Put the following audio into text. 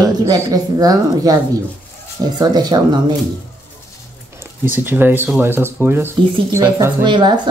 Quem tiver precisando, já viu. É só deixar o nome aí. E se tiver isso lá, essas folhas? E se tiver essas folhas lá,